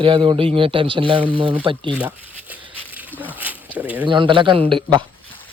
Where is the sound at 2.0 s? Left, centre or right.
Centre.